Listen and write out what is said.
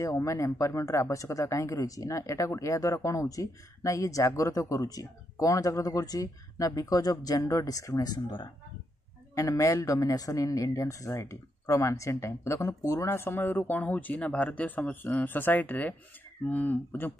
Women ଏମ୍ପାୱାରମେଣ୍ଟର ଆବଶ୍ୟକତା କାହିଁକି ରହିଛି ନା ଏଟା ଏହା ଦ୍ୱାରା କ'ଣ ହେଉଛି ନା ଇଏ ଜାଗ୍ରତ କରୁଛି। କ'ଣ ଜାଗ୍ରତ କରୁଛି ନା because of gender discrimination ଦ୍ୱାରା and male domination in Indian society from ancient time. ଦେଖନ୍ତୁ, ପୁରୁଣା ସମୟରୁ କ'ଣ ହେଉଛି ନା ଭାରତୀୟ ସୋସାଇଟିରେ ଯେଉଁ।